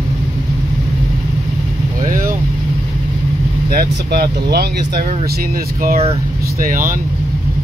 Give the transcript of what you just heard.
Well, that's about the longest I've ever seen this car stay on.